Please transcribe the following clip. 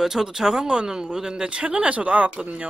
저도 정확한 거는 모르겠는데 최근에 저도 알았거든요.